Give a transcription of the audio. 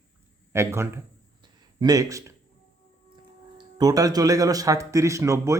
1 ঘন্টা। Next, total চলে গেল 60, 30, 90।